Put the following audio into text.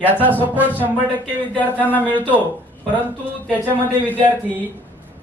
याचा सपोर्ट 100% विद्यार्थ्यांना मिळतो, परंतु त्याच्यामध्ये विद्यार्थी.